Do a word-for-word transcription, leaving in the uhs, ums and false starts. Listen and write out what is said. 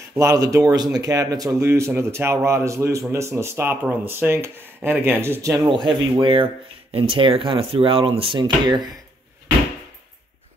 A lot of the doors in the cabinets are loose. I know the towel rod is loose. We're missing a stopper on the sink. And again, just general heavy wear and tear kind of throughout on the sink here.